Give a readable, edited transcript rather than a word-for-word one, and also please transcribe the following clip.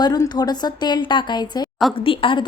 वरून थोडंसं तेल टाकायचंय, अगदी अर्धा.